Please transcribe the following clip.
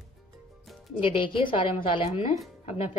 ये देखिए सारे मसाले हमने अपने।